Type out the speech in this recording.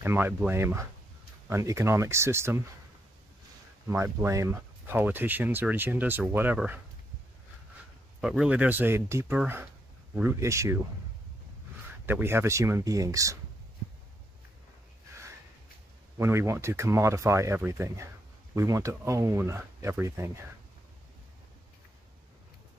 And might blame an economic system, might blame politicians or agendas or whatever. But really there's a deeper root issue that we have as human beings when we want to commodify everything. We want to own everything.